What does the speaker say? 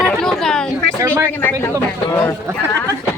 Logan. Impersonator ni Marc Logan.